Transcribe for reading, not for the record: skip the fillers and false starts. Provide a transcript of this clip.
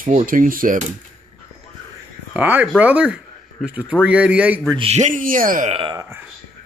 14-7. All right, brother. Mr. 388 Virginia.